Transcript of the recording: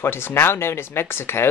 What is now known as Mexico.